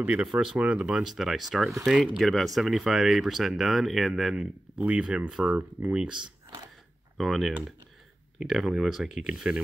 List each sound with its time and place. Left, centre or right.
0.0 s speech: centre
6.1 s speech: centre
7.2 s speech: centre